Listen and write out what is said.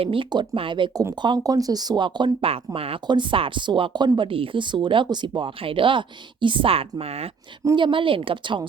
มีกฎหมายไว้คุ้มครองคนซั่วๆ คนปากหมา คนสาดซั่ว คนบ่ดีคือสูเด้อ กูสิบอกให้เด้อ อีสาดหมา มึงอย่ามาเล่นกับช่อง